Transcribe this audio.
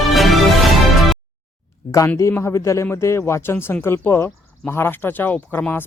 गांधी महाविद्यालयामध्ये वाचन संकल्प महाराष्ट्राच्या उपक्रमास.